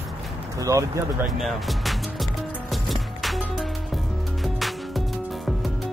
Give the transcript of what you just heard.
Put it all together right now.